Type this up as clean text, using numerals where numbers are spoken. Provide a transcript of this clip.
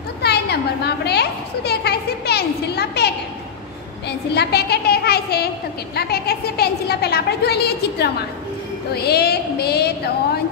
તો 3 નંબરમાં આપણે શું દેખાય છે? પેન્સિલના પેકેટ. પેન્સિલના પેકેટ દેખાય છે. તો કેટલા પેકેટ છે પેન્સિલના? પહેલાં આપણે જોઈ લઈએ ચિત્રમાં. તો 1, 2, 3.